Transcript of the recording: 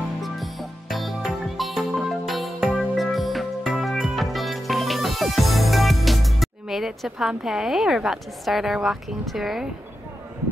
We made it to Pompeii. We're about to start our walking tour.